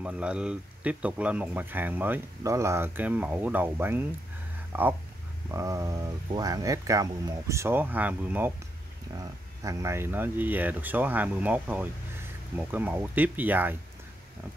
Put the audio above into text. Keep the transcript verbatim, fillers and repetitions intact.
Mình lại tiếp tục lên một mặt hàng mới, đó là cái mẫu đầu bán ốc uh, của hãng ét ca mười một số hai mươi mốt. À, thằng này nó chỉ về được số hai mươi mốt thôi, một cái mẫu tiếp dài.